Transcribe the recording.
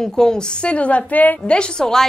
Conselhos da P. Deixa o seu like.